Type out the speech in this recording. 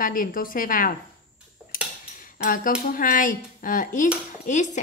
Ta điền câu C vào. Câu số 2, it sẽ.